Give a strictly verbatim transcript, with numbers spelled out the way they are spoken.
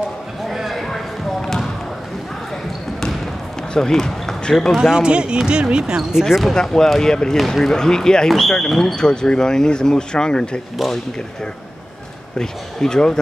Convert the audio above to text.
So he dribbled down. Well, He did, he did rebound. He dribbled down. Well, yeah, but his rebound. He yeah, he was starting to move towards the rebound. He needs to move stronger and take the ball. He can get it there. But he, he drove down.